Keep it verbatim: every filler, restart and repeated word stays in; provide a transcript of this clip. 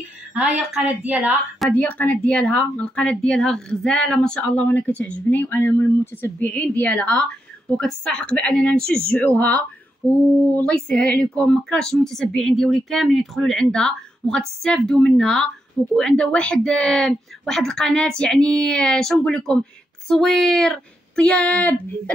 ها هي القناة ديالها، هذه هي القناة ديالها، القناة ديالها غزاله ما شاء الله، وأنا كتعجبني وأنا من المتتبعين ديالها، وكتستحق بأننا نشجعوها. والله يسهل عليكم، ما كرهتش المتتبعين ديالي كاملين يدخلوا لعندها وغتستافدوا منها. وعندها واحد واحد القناة، يعني شنو نقول لكم، تصوير، طياب.